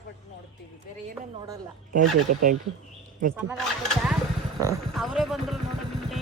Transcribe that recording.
ನೋಡ್ತೀವಿ, ಬೇರೆ ಏನೂ ನೋಡಲ್ಲ. Thank you ಅಕ್ಕ, thank you. ಸಮಾಧಾನ ಆಯ್ತಾ? ಅವರೇ ಬಂದ್ರು ನೋಡು ನಿಮ್ಗೆ.